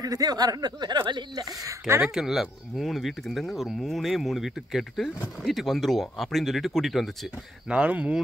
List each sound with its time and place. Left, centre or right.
0.0 s speech: right
2.0 s speech: centre
7.7 s speech: right